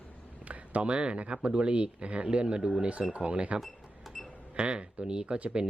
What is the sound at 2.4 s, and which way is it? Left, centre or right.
Speech, right.